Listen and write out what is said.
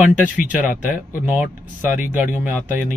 One touch feature आता है, not सारी गाड़ियों में आता है या नहीं।